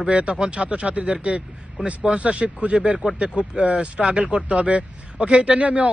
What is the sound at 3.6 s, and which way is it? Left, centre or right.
Speech, right.